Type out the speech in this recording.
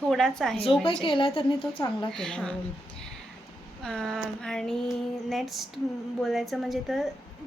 थोडाच आहे जो काही म्हणजे. केलाय त्यांनी तो चांगला केला रोल. आणि नेक्स्ट बोलायचं म्हणजे तर.